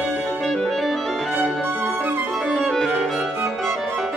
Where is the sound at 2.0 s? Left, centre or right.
Right.